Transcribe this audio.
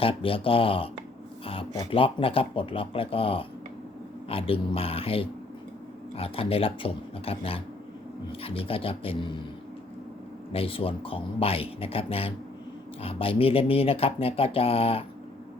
ครับเดี๋ยวก็ ปลดล็อกนะครับปลดล็อกแล้วก็ ดึงมาให้ ท่านได้รับชมนะครับนะ อันนี้ก็จะเป็น ในส่วนของใบนะครับนะ ใบมีดเล่มนี้นะครับนะก็จะ